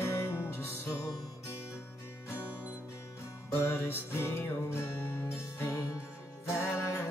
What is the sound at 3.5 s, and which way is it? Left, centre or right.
Music, left.